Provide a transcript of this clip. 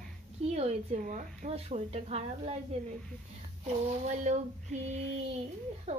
কি হয়েছে মা, তোমার শরীরটা খারাপ লাগছে নাকি? ও আমার লক্ষ্মী।